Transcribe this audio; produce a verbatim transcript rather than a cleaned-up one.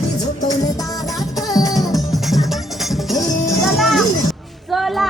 चला चला.